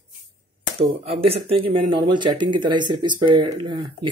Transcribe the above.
तो आप देख सकते हैं कि मैंने नॉर्मल चैटिंग की तरह ही सिर्फ इस पर।